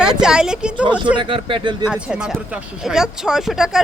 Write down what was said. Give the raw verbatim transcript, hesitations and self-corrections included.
চাইলে কিন্তু হচ্ছে ছয়শো টাকার প্যাটেল দিয়ে দিচ্ছি আচ্ছা, আচ্ছা। মাত্র চারশো ষাট। এটা ছয়শো টাকার।